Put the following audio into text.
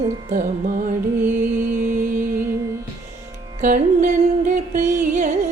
നൃത്തമാടി. കണ്ണന്റെ പ്രിയ.